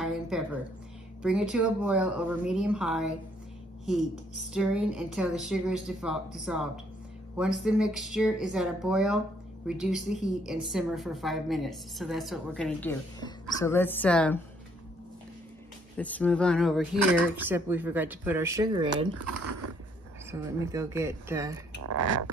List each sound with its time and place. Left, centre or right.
0.0 s a sound: centre
1.2 s a woman's voice: centre
16.0 s a woman's voice: centre
20.2 s a woman's voice: centre
21.7 s speech: right